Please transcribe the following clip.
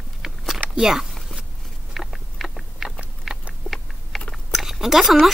Yeah. And guys, I'm not